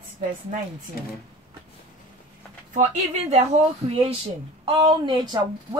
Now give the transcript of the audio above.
Verse 19. For even the whole creation, all nature.